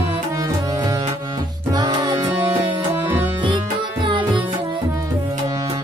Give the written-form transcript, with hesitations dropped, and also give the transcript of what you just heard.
বাজে আলোকিত তারি।